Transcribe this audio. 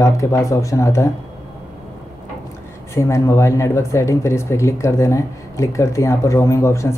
आपके पास ऑप्शन आता है SIM and mobile network setting, फिर इस पर क्लिक कर देना है। क्लिक करते ही यहाँ पर रोमिंग ऑप्शन।